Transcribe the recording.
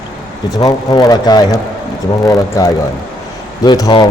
ปิดเฉพาะพระวรากายครับเฉพาะพระวรากายก่อน ด้วยทอง